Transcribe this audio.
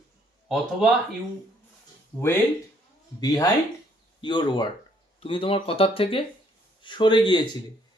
অথবা you went behind your word, তুমি তোমার কথার থেকে সরে গিয়েছিলে।